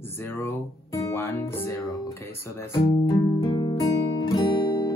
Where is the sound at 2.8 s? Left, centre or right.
Left.